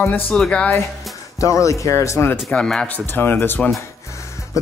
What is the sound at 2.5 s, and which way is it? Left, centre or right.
Speech, centre.